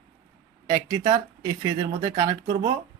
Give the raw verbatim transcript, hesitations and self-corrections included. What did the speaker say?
একটি তার এই ফেজের মধ্যে কানেক্ট করব।